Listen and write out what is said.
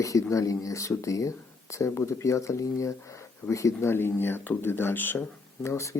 Вихідна лінія сюди, це буде п'ята лінія. Вихідна лінія туди далі на освітлення.